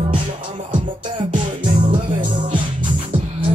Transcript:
I'm a bad boy, make loving.